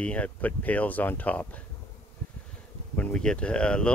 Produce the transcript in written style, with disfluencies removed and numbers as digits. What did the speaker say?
I put pails on top. When we get a little